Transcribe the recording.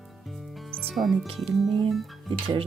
Son iki ilmeğim bitirdim.